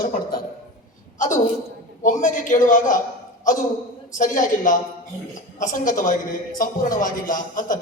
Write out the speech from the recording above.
ಪಡ್ತಾರೆ. ಅದು ಒಮ್ಮೆಗೆ ಕೇಳುವಾಗ ಅದು ಸರಿಯಾಗಿಲ್ಲ, ಅಸಂಗತವಾಗಿದೆ, ಸಂಪೂರ್ಣವಾಗಿಲ್ಲ ಅಂತ.